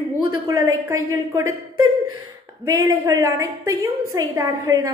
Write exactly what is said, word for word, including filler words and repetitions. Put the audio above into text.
ஊதுகுழலை கையில் கொடுத்து வேலைகள் அனைத்தையும் செய்தார்கள்.